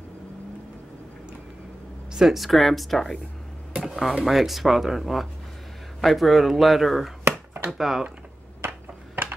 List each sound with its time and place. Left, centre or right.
2.1 s speech: centre
3.8 s a sound: centre
4.2 s speech: centre
7.2 s chopping: right
7.7 s speech: centre
8.6 s a sound: right